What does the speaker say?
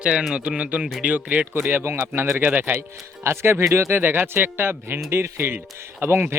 নতুন নতুন video create করি এবং আপনাদেরকে দেখাই। আজকের ভিডিওতে দেখাচ্ছি একটা ভেন্ডির ফিল্ড এবং।